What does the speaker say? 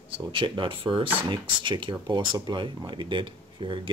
So check that first. Next, check your power supply. It might be dead if you're